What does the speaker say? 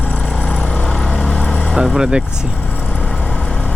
তারপরে দেখছি।